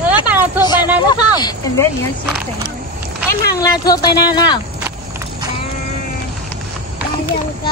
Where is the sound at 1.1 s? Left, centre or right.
Centre.